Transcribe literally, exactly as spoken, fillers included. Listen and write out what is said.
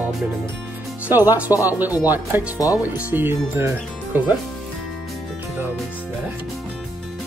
Minimum. So that's what that little white peg's for, what you see in the cover, which is always there.